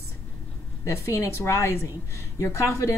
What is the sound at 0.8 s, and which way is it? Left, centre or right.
A woman's voice, left.